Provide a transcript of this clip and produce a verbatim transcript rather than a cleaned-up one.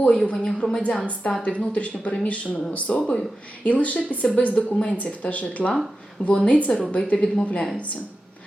Побоювання громадян стати внутрішньо переміщеною особою і лишитися без документів та житла, вони це робити відмовляються.